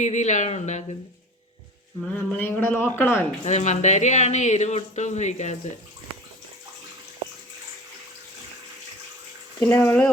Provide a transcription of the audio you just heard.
രീതിയിലാണ് ഉണ്ടാക്കുന്നത്. നമ്മളെയും കൂടെ നോക്കണമല്ലോ. അത് മന്ദാരിയാണ് എരിവൊട്ടും സഹിക്കാത്തത്. പിന്നെ നമ്മൾ